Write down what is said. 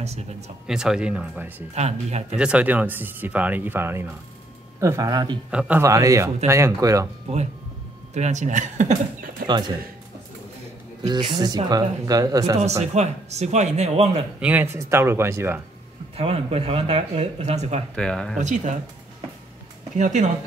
10分钟。因为超级电容的关系。它很厉害。你这超级电容是几法拉利？1法拉利吗？ 2法拉第。 2法拉利啊，那也很贵咯。不会，对岸进来。多少钱？就是十几块，应该二三十块。 10块，10块以内，我忘了。因为是大陆的关系吧。台湾很贵，台湾大概二三十块。对啊。我记得平常电容。